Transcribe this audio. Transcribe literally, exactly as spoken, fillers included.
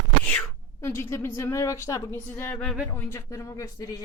Öncelikle hepinize merhaba arkadaşlar. Bugün sizlerle beraber oyuncaklarımı göstereceğim.